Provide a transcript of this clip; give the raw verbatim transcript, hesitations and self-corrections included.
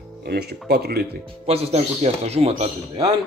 Nu știu, patru litri. Poate să stea în cutia asta jumătate de an.